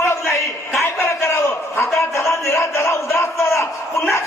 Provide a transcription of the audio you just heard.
नाही, काय बरं करावं? हताश झाला, निराश झाला, उदास झाला. पुन्हा.